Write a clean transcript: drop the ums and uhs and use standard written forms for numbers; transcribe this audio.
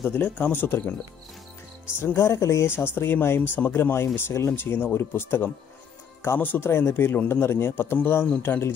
കാമസൂത്രയ്ക്കുണ്ട്. ശൃംഗാരകലയെ ശാസ്ത്രീയമായും സമഗ്രമായും വിശകലനം ചെയ്യുന്ന ഒരു പുസ്തകം കാമസൂത്ര എന്ന പേരിലുണ്ടെന്നറിഞ്ഞ് 19-ാം നൂറ്റാണ്ടിൽ.